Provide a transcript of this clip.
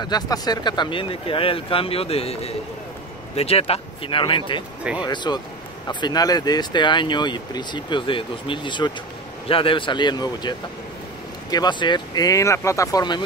Ya está cerca también de que haya el cambio de Jetta, finalmente, ¿no? Eso a finales de este año y principios de 2018 ya debe salir el nuevo Jetta, que va a ser en la plataforma.